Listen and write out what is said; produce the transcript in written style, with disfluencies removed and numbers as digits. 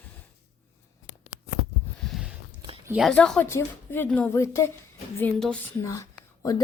Я захотів відновити Windows на